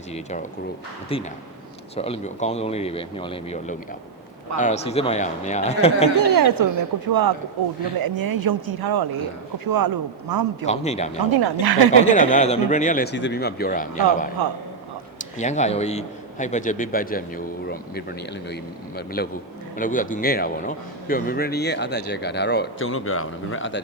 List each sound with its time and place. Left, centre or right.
0.1 s a man's voice: centre
6.1 s speech: right
10.7 s a man's voice: centre
11.3 s speech: right
11.9 s a man's voice: centre